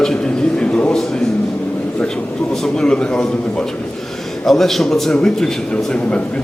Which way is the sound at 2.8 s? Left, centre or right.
Centre.